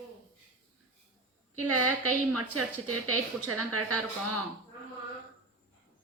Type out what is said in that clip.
கீழே கை மடிச்சு அடிச்சுட்டு டைட் பிடிச்சா தான் கரெக்டாக இருக்கும்.